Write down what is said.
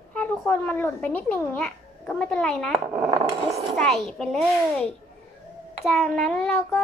ถ้าทุกคนมันหล่นไปนิดนึงเงี้ย ก็ไม่เป็นไรนะ ใส่ไปเลย จากนั้นเราก็